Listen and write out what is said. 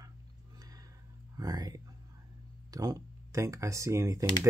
All right, don't think I see anything.